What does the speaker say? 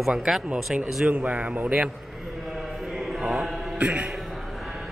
Vàng cát, màu xanh đại dương và màu đen. Đó.